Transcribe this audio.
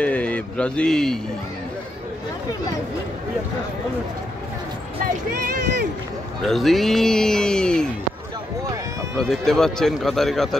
Brazil, Brazil. আপনারা দেখতে পাচ্ছেন কাতারে কাতারে।